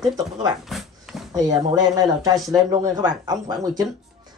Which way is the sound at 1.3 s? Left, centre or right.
Centre.